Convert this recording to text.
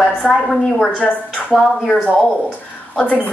Website when you were just 12 years old. Well, it's